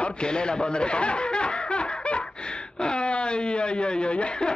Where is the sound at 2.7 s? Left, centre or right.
Left.